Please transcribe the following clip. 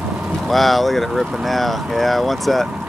Wow, look at it ripping now. Yeah, once that